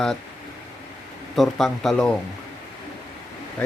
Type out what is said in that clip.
Tortang talong.